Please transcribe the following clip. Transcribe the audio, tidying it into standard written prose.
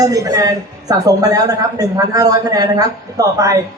มีคะแนนสะสมไปแล้วนะครับ 1,500 คะแนนนะครับ ต่อไป